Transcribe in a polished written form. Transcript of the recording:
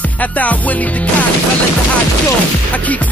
After I willie the cocky, I let the hottie go. I keep.